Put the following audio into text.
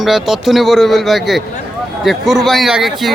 আমরা তথ্য নিব রবিউল ভাইকে যে কুরবানির আগে কি।